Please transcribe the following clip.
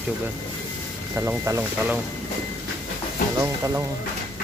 Sugar. Talong, talong, talong. Talong, talong.